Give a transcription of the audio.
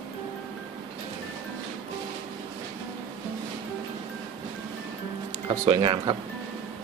ครับสวยงามครับ